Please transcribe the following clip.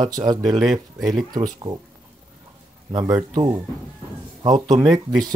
Such as the leaf electroscope. Number 2, how to make the